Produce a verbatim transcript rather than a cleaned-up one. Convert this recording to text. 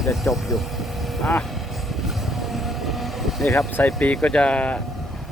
จะจบอยู่ อ่ะ นี่ครับใส่ปีกก็จะ